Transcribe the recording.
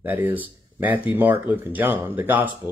That is Matthew, Mark, Luke, and John, the Gospels.